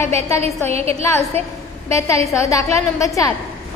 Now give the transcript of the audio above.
42. તો અહીંયા કેટલા આવશે? 42. હવે દાખલા નંબર 4.